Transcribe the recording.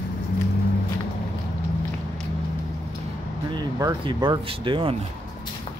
What are you barky barks doing?